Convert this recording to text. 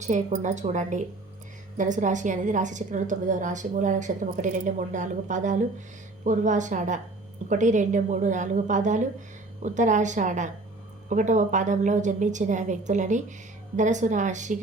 చేయకుండా చూడండి. ధనుసు రాశి అనేది రాశి చక్రంలో 9వ రాశి. మూల నక్షత్రం 1, 2, 3, 4 పాదాలు, పూర్వాషాఢ 1, 2, 3, 4 పాదాలు, ఉత్తరాషాఢ 1వ పాదంలో జన్మించిన వ్యక్తులని ధనుసు రాశిగా.